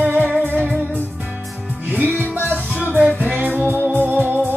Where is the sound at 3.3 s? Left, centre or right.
Right.